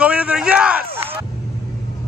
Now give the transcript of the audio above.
Going in there, yes!